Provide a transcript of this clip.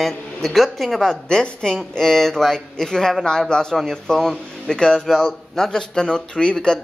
And the good thing about this thing is, like, if you have an IRBlaster on your phone, because, well, not just the Note 3, because